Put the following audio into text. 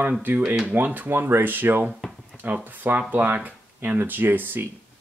I want to do a 1-to-1 ratio of the flat black and the GAC.